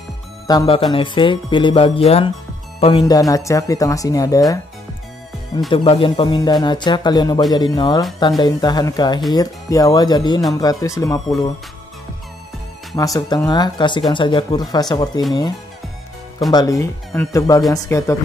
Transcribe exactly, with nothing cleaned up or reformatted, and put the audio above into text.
Tambahkan efek, pilih bagian pemindahan acak, di tengah sini ada. Untuk bagian pemindahan acak kalian ubah jadi nol, tandain tahan ke akhir, di awal jadi enam ratus lima puluh. Masuk tengah, kasihkan saja kurva seperti ini. Kembali, untuk bagian scatter.